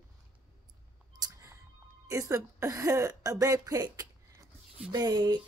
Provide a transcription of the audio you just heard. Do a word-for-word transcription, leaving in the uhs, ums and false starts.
It's a, a backpack bag.